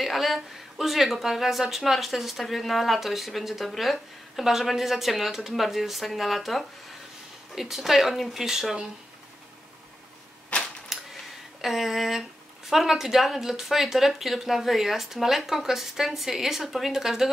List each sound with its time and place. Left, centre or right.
0.0 s speech: centre
10.5 s typewriter: left
11.6 s speech: centre